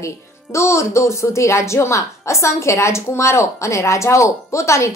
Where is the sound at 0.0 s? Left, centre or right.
Left.